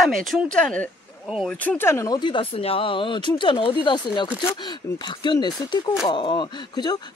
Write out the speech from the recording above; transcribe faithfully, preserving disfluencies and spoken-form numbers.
그다음에 중자는 어, 중자는 어디다 쓰냐? 어, 중자는 어디다 쓰냐? 그죠? 음, 바뀌었네, 스티커가. 그죠?